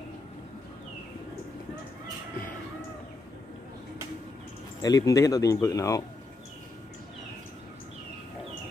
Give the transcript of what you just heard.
Êlip mdih dŏ diñu bư̆ nao.